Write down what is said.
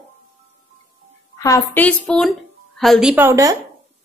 Half teaspoon हल्दी powder.